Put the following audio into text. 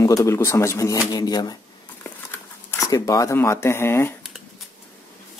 उनको तो बिल्कुल समझ में नहीं आएंगे इंडिया में। इसके बाद हम आते हैं।